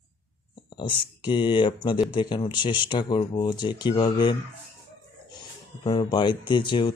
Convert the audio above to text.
আজকে আপনাদের দেখানোর চেষ্টা করব যে কিভাবে আপনারা বাড়িতে যেহেতু।